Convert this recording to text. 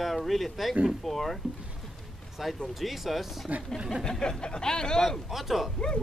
Are really thankful for, aside from Jesus, but Otto.